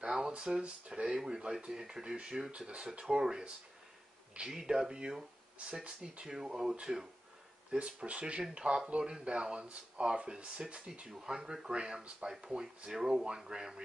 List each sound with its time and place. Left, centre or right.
0.3 s speech: right
1.0 s speech: centre
7.7 s speech: right